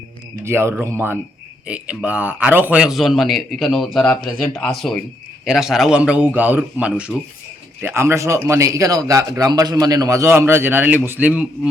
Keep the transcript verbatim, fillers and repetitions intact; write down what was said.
জিয়াউর রহমান এ- বা আরও কয়েকজন, মানে এখানেও যারা প্রেজেন্ট আসইন, এরা সারাও আমরা ও গাঁর মানুষও। তে আমরা সব মানে এখানে গ্রামবাসী, মানে নমাজও আমরা জেনারেলি মুসলিম।